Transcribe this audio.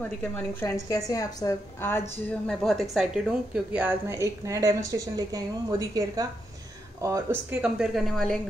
Modi care morning friends, कैसे हैं आप सब। आज मैं बहुत एक्साइटेड हूँ क्योंकि आज मैं एक नया डेमोन्स्ट्रेशन लेके आई हूँ मोदी केयर का, और उसके कंपेयर करने वाले हैं।